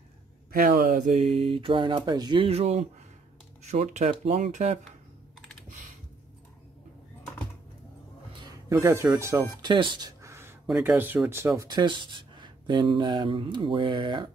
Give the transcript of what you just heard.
Power the drone up as usual. Short tap, long tap. It'll go through its self-test. When it goes through its self-test, then we're